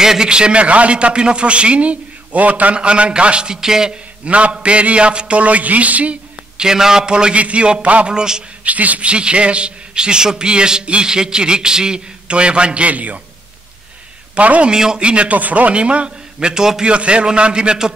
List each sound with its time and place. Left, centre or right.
0.0 s a man's voice: centre
4.2 s a man's voice: right
6.6 s a man's voice: centre
8.1 s a man's voice: centre
8.6 s a man's voice: right
14.3 s a man's voice: right
14.7 s a man's voice: centre